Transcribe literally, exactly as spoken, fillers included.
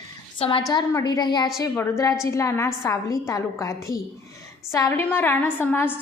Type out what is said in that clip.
સમાચાર મળી રહ્યા છે વડોદરા જિલ્લાના સાવલી તાલુકાથી. સાવલીમાં રાણા સમાજ.